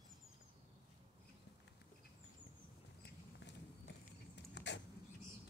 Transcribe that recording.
(no speech)